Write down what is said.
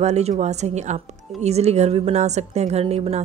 वाले जो वास है ये आप इजीली घर भी बना सकते हैं, घर नहीं बना।